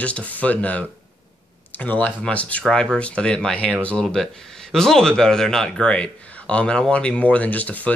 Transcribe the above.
Just a footnote in the life of my subscribers. I think my hand was a little bit better. They're not great. And I want to be more than just a footnote.